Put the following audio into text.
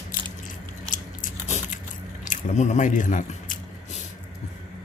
ละมุนละไมดีขนาด